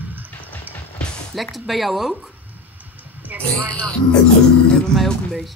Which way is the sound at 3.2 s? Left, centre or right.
Right.